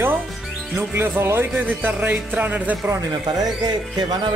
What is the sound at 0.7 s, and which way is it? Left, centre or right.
Speech, right.